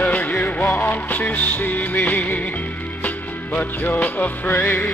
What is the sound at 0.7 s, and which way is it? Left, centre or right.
Music, left.